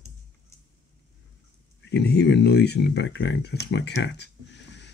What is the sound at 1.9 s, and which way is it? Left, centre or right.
Speech, left.